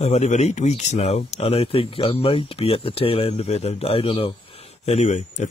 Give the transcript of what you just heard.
I've had it for 8 weeks now, and I think I might be at the tail end of it. I don't know. Anyway, I've